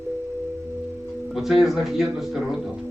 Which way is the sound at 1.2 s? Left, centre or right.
Centre.